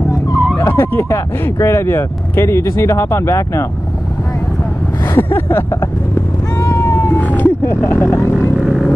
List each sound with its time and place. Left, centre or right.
0.6 s speech: left
5.0 s speech: left
6.5 s cat: left
7.2 s vehicle: centre
7.6 s speech: left
8.5 s a sound: centre